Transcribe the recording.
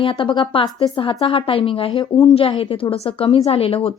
आणि आता बघा 5 ते 6चा हा टायमिंग आहे. ऊन जे आहे ते थोडंसं कमी झालेलं होतं.